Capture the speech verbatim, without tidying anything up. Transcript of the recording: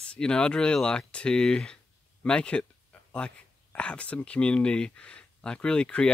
You know, I'd really like to make it like have some community, like really create.